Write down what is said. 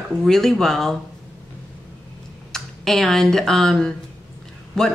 Really well. And what